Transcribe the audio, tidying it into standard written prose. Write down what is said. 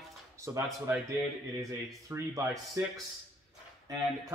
So that's what I did. It is a 3x6 and it